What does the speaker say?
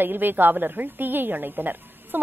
Railway காவலர்கள் தீயை அணைத்தனர்.